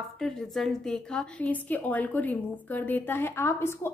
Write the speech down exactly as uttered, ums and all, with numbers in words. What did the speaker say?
After result देखा, face के oil को रिमूव कर देता है। आप इसको।